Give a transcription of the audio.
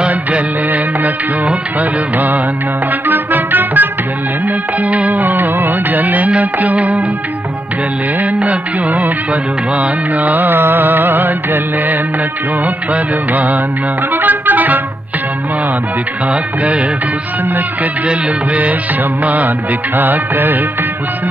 जले न क्यों परवाना, जले न क्यों, जले न क्यों, जले न क्यों परवाना, जले न क्यों परवाना। शमा दिखा कर हुस्न के जलवे, शमा दिखा कर हुस्न।